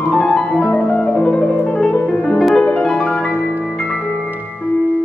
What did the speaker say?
(no speech)